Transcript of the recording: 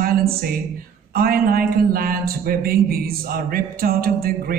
And say, I like a land where babies are ripped out of their grave.